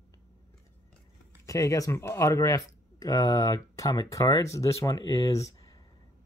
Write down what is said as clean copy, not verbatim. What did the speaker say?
Okay, you got some autographed comic cards. This one is